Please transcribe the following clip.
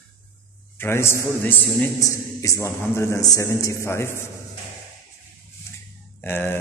Price for this unit is 175.